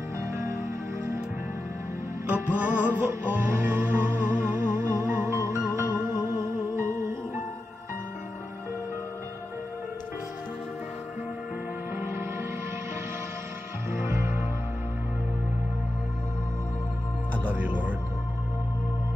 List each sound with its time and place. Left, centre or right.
0.2 s music: right
2.2 s music: right
12.0 s music: right
13.8 s music: right
17.5 s music: right